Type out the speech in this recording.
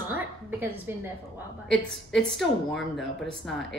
Not because it's been there for a while, but it's still warm though, but it's not.